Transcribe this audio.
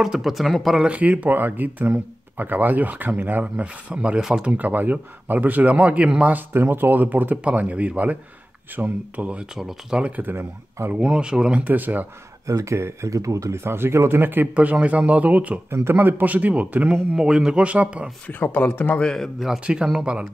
Pues tenemos para elegir, pues aquí tenemos a caballo, caminar, me haría falta un caballo, ¿vale? Pero si le damos aquí en más, tenemos todos los deportes para añadir, ¿vale? Y son todos estos los totales que tenemos. Algunos seguramente sea el que tú utilizas. Así que lo tienes que ir personalizando a tu gusto. En tema de dispositivos, tenemos un mogollón de cosas. Fijaos, para el tema de las chicas, ¿no? Para el